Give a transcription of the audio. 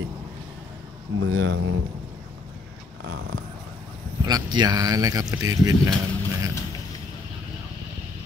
เมือง รักยานะครับประเทศเวียดนามนะฮะ